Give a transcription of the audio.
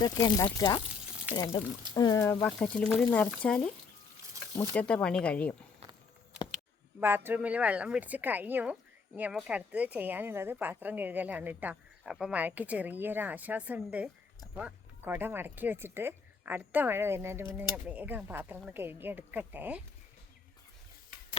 ഇതൊക്കെ ഉണ്ടാക്കുക. രണ്ട് ബക്കറ്റിലും കൂടി നിറച്ചാൽ മുറ്റത്തെ പണി കഴിയും. ബാത്റൂമിൽ വെള്ളം പിടിച്ച് കഴിഞ്ഞു. ഇനി നമുക്ക് അടുത്തത് ചെയ്യാനുള്ളത് പാത്രം കഴുകലാണ് കേട്ടോ. അപ്പോൾ മഴയ്ക്ക് ചെറിയൊരു ആശ്വാസമുണ്ട്. അപ്പോൾ കുട മടക്കി വെച്ചിട്ട് അടുത്ത മഴ വരുന്നതിന് മുന്നേ ഞാൻ വേഗം പാത്രം ഒന്ന് കഴുകിയെടുക്കട്ടെ.